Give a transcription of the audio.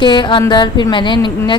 के अंदर फिर मैंने।